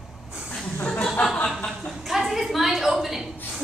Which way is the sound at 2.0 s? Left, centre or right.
Centre.